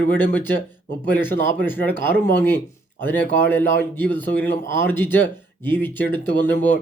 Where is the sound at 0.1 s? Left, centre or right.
Centre.